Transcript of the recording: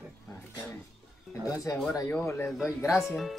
Ah, está bien. Entonces ahora yo les doy gracias.